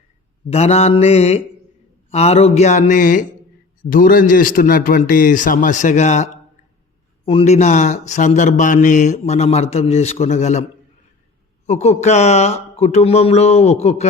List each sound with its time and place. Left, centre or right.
0.5 s a man's voice: left